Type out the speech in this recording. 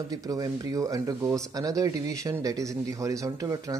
Of the proembryo undergoes another division, that is in the horizontal or